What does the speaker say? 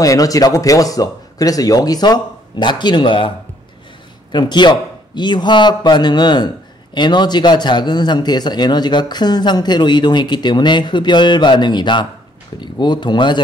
에너지라고 배웠어. 그래서 여기서 낚이는 거야. 그럼 기억. 이 화학 반응은 에너지가 작은 상태에서 에너지가 큰 상태로 이동했기 때문에 흡열 반응이다. 그리고 동화작.